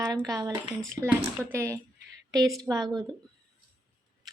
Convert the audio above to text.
కారం కావాలి ఫ్రెండ్స్, లేకపోతే టేస్ట్ బాగోదు.